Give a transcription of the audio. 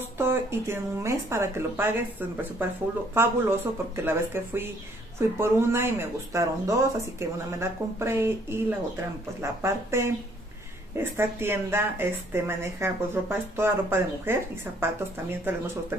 Y tienen un mes para que lo pagues. Esto me pareció súper fabuloso porque la vez que fui por una y me gustaron dos, así que una me la compré y la otra pues la aparté. Esta tienda maneja pues ropa, toda ropa de mujer y zapatos también. Te les muestro.